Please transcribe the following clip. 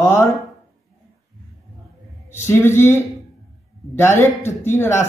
और शिवजी डायरेक्ट तीन राशि।